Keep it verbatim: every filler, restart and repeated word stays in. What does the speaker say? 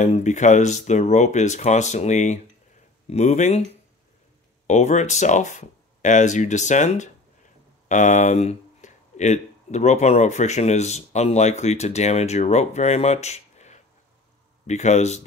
And because the rope is constantly moving over itself as you descend, um, it the rope on rope friction is unlikely to damage your rope very much because